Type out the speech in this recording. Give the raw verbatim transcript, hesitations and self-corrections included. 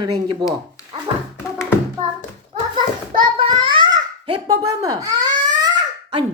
Rengi bu. Baba, baba, baba, baba, baba. Hep baba mı? Anne.